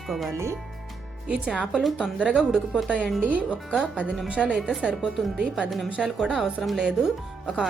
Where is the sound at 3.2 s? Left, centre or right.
Right.